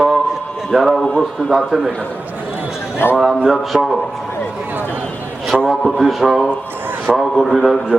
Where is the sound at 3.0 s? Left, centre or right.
Left.